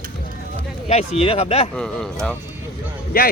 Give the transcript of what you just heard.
ยายสีนะครับเด้อ เอา ยาย